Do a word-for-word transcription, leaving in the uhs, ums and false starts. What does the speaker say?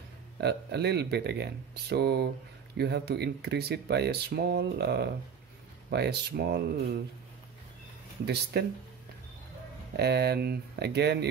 uh, a little bit again. So you have to increase it by a small uh, by a small distance. And again,